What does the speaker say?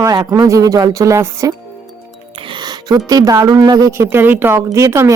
আমার এখনও জিভে জল চলে আসছে, সত্যি দারুণ লাগে খেতে। আর এই টক দিয়ে তো আমি